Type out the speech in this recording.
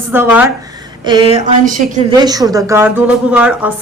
Da var. Aynı şekilde şurada gardırobı var.